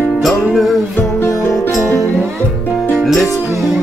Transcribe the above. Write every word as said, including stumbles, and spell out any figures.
Dan le van, mi antann lespri.